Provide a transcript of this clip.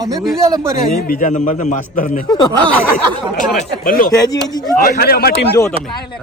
અમે બીજા નંબરે. અને બીજા નંબર ને માસ્ટર ને. બલ્લો, હવે ખાલી અમારી ટીમ જોવો તમે.